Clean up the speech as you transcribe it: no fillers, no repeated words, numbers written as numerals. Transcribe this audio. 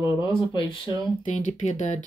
Dolorosa paixão, Tende piedade.